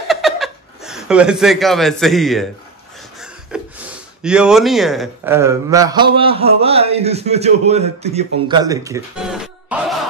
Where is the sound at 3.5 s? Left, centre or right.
Centre.